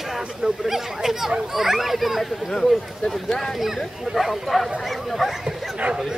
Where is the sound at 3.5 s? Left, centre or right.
Centre.